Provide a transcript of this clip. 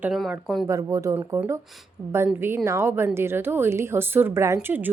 ಮಾಡ್ಕೊಂಡು ಬರ್ಬೋದು ಅಂದ್ಕೊಂಡು ಬಂದ್ವಿ. ನಾವು ಬಂದಿರೋದು ಇಲ್ಲಿ ಹೊಸೂರು ಬ್ರ್ಯಾಂಚು.